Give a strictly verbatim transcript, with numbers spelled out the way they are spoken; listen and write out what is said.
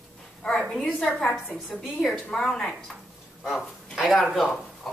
All right, we need to start practicing, so be here tomorrow night. Well, I gotta go.